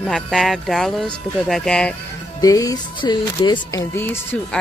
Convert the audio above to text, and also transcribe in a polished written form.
My $5 because I got these two, this and these two.